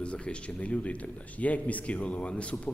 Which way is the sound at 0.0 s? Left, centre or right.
Left.